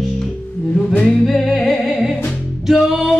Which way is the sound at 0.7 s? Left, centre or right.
Centre.